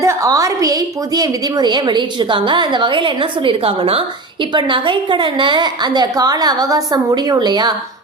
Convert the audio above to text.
RBI புதிய விதிமுறையை வெளியிட்டிருக்காங்க. அந்த வகையில என்ன சொல்லியிருக்காங்கன்னா, இப்ப நகைக்கடனை அந்த கால அவகாசம் முடியும் இல்லையா,